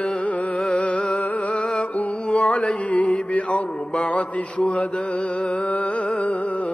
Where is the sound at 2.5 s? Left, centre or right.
Left.